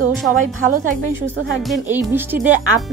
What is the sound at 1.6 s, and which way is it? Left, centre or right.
Speech, centre.